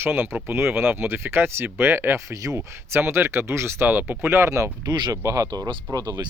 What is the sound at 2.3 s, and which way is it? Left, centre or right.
Speech, right.